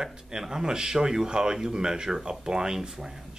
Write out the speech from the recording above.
And I'm going to show you how you measure a blind flange.